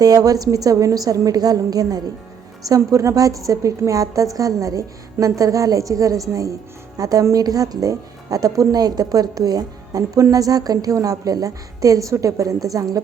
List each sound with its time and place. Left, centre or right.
0.0 s a woman's voice: right